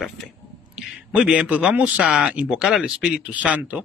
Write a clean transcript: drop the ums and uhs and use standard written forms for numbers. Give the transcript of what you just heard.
Fe. Muy bien, pues vamos a invocar al Espíritu Santo.